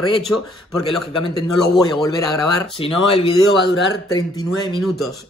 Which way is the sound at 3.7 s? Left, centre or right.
Left.